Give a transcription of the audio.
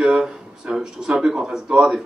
Je trouve ça un peu contradictoire des fois.